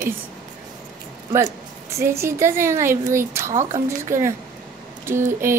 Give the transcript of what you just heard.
But since he doesn't like really talk, I'm just gonna do a